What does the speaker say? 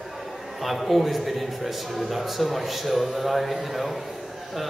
I've always been interested with that, so much so that I, you know,